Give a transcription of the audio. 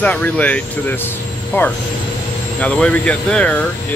That relate to this part? Now the way we get there